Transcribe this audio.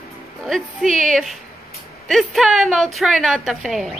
Let's see if this time I'll try not to fail.